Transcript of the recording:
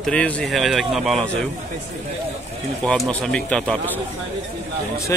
R$ 13 aqui na balança, viu? Aqui no curral do nosso amigo Tatá, pessoal. É isso aí.